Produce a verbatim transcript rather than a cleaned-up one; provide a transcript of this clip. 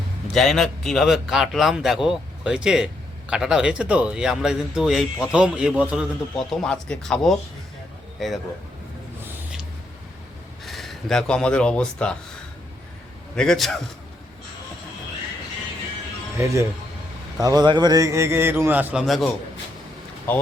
জানি না কিভাবে কাটলাম, দেখো হয়েছে, কাটাটা হয়েছে তো। এই আমরা কিন্তু এই প্রথম, এই বছরের কিন্তু প্রথম আজকে খাবো। এই দেখো, দেখো আমাদের অবস্থা দেখেছো? এই যে তারপর দেখবে এই এই এই রুমে আসলাম, দেখো।